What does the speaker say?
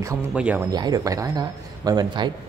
Không bao giờ mình giải được bài toán đó, mà mình phải.